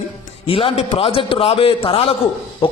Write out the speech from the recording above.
ఇలాంటి ప్రాజెక్టు రాబోయే తరాలకు.